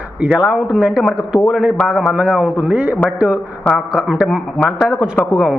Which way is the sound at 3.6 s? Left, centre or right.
Centre.